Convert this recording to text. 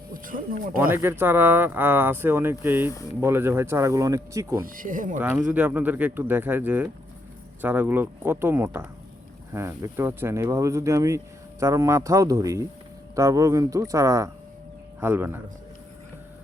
অনেকের চারা আছে, অনেকেই বলে যে ভাই চারাগুলো অনেক চিকন। তো আমি যদি আপনাদেরকে একটু দেখাই যে চারাগুলো কত মোটা, হ্যাঁ দেখতে পাচ্ছেন। এভাবে যদি আমি চারার মাথাও ধরি তারপরেও কিন্তু চারা হালবে না।